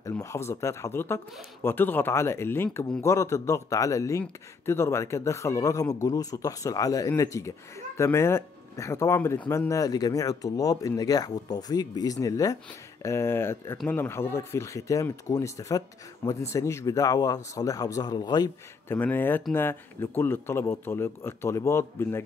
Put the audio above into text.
المحافظة بتاعت حضرتك، وهتضغط على ال link. بمجرد الضغط على ال link تقدر بعد كده تدخل رقم الجلوس وتحصل على النتيجة. تمام. إحنا طبعا بنتمنى لجميع الطلاب النجاح والتوفيق بإذن الله. أتمنى من حضرتك في الختام تكون استفدت، وما تنسانيش بدعوة صالحة بظهر الغيب. تمنياتنا لكل الطلبة والطالبات بالنجاح.